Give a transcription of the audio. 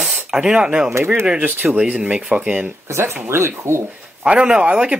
I do not know. Maybe they're just too lazy to make fucking... Because that's really cool. I don't know. I like it.